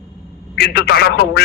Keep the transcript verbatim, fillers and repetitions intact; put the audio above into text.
কিন্তু তারা তো।